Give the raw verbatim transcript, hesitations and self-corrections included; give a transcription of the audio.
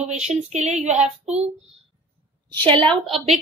Innovations के लिए you have to shell out a big.